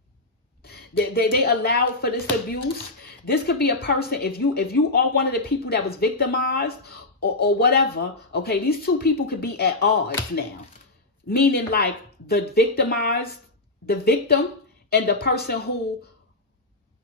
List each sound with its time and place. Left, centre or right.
0.6 s speech: left
11.2 s speech: left